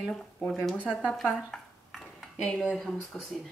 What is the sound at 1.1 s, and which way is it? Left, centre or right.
Dishes, centre.